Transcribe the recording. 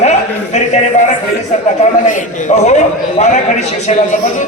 तरी त्याने बाराखडी विसरता कामा नये. अहो, बाराखडी शिक्षणाचा मजबूत.